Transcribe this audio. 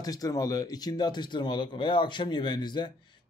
Atıştırmalığı, ikindi atıştırmalık veya akşam yemeğinizde.